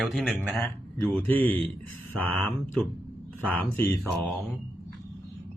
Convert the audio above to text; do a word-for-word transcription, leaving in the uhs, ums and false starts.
ลที่หนึ่งนะฮะ อยู่ที่ สามจุดสามสี่สอง